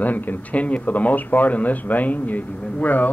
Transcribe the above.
Then continue for the most part in this vein? You've been Well,